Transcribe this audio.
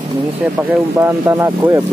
Ini saya pakai umpan Tanago ya.